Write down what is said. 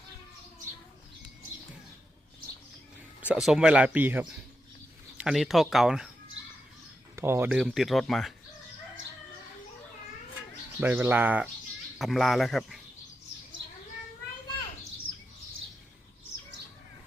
สะสมไว้หลายปีครับ อันนี้ท่อเก่านะ ท่อเดิมติดรถมา ได้เวลาอำลาแล้วครับ